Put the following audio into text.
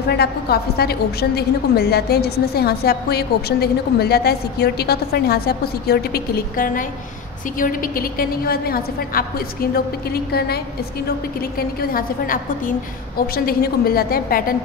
Friend आपको काफ़ी सारे ऑप्शन देखने को मिल जाते हैं, जिसमें से यहाँ से आपको एक ऑप्शन देखने को मिल जाता है सिक्योरिटी का। तो फ्रेंड यहाँ से आपको सिक्योरिटी पे क्लिक करना है। सिक्योरिटी पे क्लिक करने के बाद में यहाँ से फ्रेंड आपको स्क्रीन लॉक पे क्लिक करना है। स्क्रीन लॉक पे क्लिक करने के बाद यहाँ से फ्रेंड आपको तीन ऑप्शन देखने को मिल जाते हैं, पैटर्न।